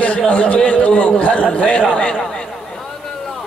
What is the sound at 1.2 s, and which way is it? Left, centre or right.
Speech, left.